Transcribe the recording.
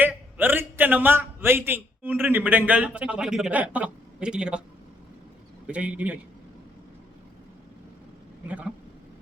வெறித்தனமா வெயிட்டிங். 3 நிமிடங்கள். விஜய் டிவி. என்ன காணோம்?